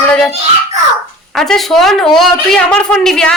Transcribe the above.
আমরা যাচ্ছি। আচ্ছা শোন, ও তুই আমার ফোন নিবি।